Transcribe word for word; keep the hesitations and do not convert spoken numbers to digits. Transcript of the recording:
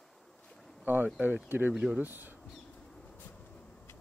Aa, evet, girebiliyoruz.